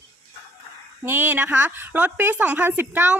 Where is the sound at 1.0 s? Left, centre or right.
Right.